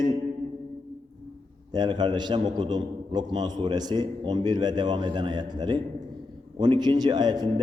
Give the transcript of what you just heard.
Değerli kardeşlerim, okudum Lokman suresi 11 ve devam eden ayetleri. 12. Ayetinde.